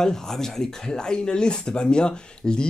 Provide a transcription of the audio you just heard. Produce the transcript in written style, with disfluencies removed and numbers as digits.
Habe ich eine kleine Liste bei mir.